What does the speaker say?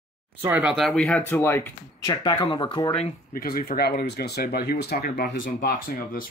Sorry about that. We had to, like, check back on the recording because he forgot what he was going to say, but he was talking about his unboxing of this.